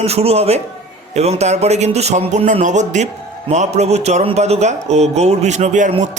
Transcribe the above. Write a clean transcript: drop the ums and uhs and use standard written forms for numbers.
শুরু হবে এবং তারপরে কিন্তু সম্পূর্ণ নবদ্বীপ মহাপ্রভুর চরণ পাদুকা ও গৌর বিষ্ণুপ্রিয়ার মূর্তি।